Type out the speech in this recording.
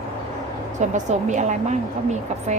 ส่วนผสมมีอะไรมั่งก็มีกาแฟ